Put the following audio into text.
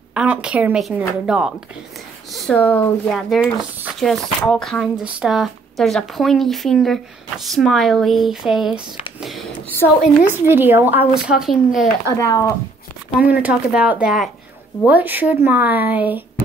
I don't care making another dog. So yeah, there's just all kinds of stuff. There's a pointy finger, smiley face. So in this video, I was talking about, I'm going to talk about that, what should my